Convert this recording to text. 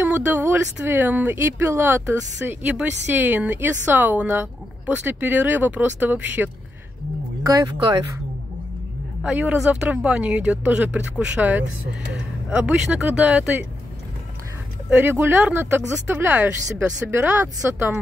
Удовольствием и пилатес, и бассейн, и сауна. После перерыва просто вообще кайф-кайф. А Юра завтра в баню идет, тоже предвкушает. Красота. Обычно, когда это регулярно, так заставляешь себя собираться, там,